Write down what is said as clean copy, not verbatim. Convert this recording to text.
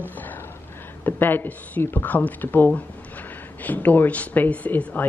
The bed is super comfortable. Storage space is